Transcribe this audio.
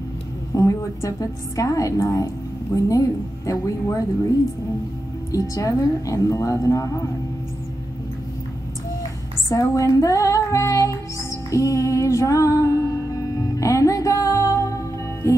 When we looked up at the sky at night, we knew that we were the reason, each other and the love in our hearts. So when the race is run and the goal